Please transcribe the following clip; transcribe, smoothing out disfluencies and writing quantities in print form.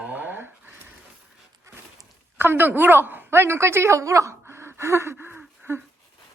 감동 울어. 빨리 눈깔 찌겨 울어.